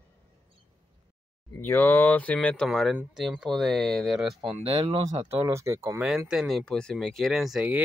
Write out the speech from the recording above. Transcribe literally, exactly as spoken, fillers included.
Yo sí me tomaré el tiempo de, de responderlos a todos los que comenten y pues si me quieren seguir.